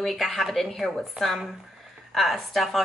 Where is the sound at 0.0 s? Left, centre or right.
Centre.